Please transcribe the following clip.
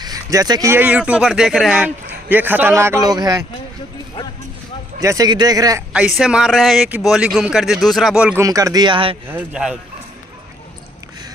जैसे कि ये यूट्यूबर देख रहे हैं, ये खतरनाक लोग हैं। जैसे कि देख रहे हैं ऐसे मार रहे हैं ये कि बॉल ही गुम कर दी, दूसरा बॉल गुम कर दिया है।